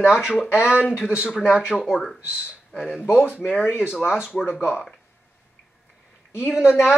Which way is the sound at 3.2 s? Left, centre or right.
Centre.